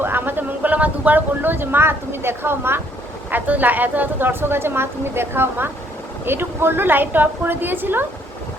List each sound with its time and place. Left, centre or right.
0.0 s a woman's voice: right